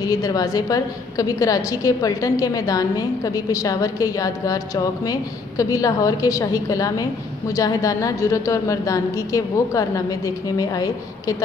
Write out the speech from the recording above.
दरवाजे पर, कभी कराची के पलटन के मैदान में, कभी पेशावर के यादगार चौक में, कभी लाहौर के शाही किला में मुजाहिदाना जुर्रत और मर्दानगी के वो कारनामे देखने में आए कि।